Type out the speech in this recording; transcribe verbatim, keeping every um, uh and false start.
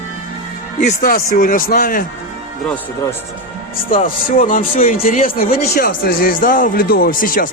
И Стас сегодня с нами. Здравствуйте, здравствуйте. Стас, все, нам все интересно. Вы не часто здесь, да, в Ледовом сейчас?